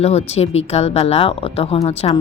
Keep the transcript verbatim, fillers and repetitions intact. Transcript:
হচ্ছে বিকালবেলা, তখন হচ্ছে।